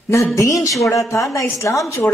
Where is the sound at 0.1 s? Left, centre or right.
Left.